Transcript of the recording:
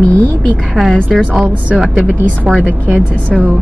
Me because there's also activities for the kids. So